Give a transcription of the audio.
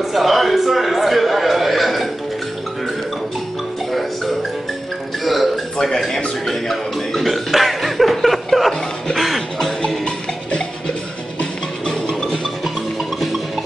Alright, sorry, it's good. I got it. Alright, so. It's like a hamster getting out of a maze.